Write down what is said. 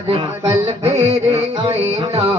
কলবের আয়না।